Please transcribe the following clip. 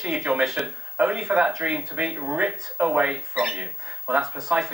Achieved your mission, only for that dream to be ripped away from you. Well, that's precisely